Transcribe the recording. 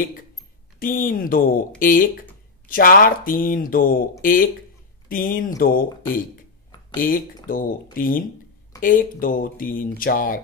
1 3 2 1 4 3 2 1 3 2 1 1 2 3 1 2 3 4।